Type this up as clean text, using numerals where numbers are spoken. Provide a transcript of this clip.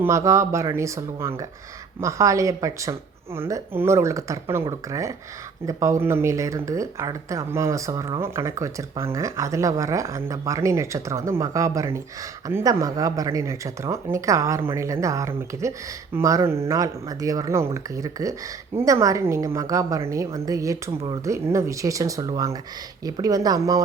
மகாபரணி சொல்லுவாங்க. மகாலயபட்சம் வந்து முன்னோர்களுக்கு தர்ப்பணம் கொடுக்குற இந்த பௌர்ணமியிலேருந்து அடுத்த அமாவாசை வரலும் கணக்கு வச்சுருப்பாங்க. அதில் வர அந்த பரணி நட்சத்திரம் வந்து மகாபரணி. அந்த மகாபரணி நட்சத்திரம் இன்றைக்கி 6 மணிலேருந்து ஆரம்பிக்குது. மறுநாள் மதியம் வரலும் உங்களுக்கு இருக்குது. இந்த மாதிரி நீங்கள் மகாபரணி வந்து ஏற்றும் பொழுது இன்னும் விசேஷம்னு சொல்லுவாங்க. எப்படி வந்து அமாவாசை.